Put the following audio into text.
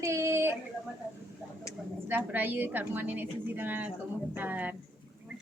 Sudah beraya kat rumah Nenek Suzy dengan Tok Muhtar.